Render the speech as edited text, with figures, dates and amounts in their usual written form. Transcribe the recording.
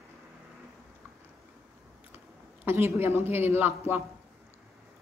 Adesso li proviamo anche nell'acqua.